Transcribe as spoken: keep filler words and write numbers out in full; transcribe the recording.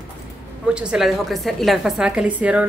Mucho se la dejó crecer. Y la vez pasada que le hicieron